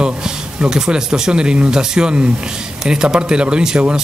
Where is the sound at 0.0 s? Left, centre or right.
Centre.